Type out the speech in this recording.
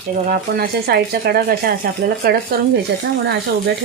हे बघा, आपण अशा साईडच्या कडा कशा अशा आपल्याला कडक करून घ्यायच्यात ना, म्हणून अशा उभ्या.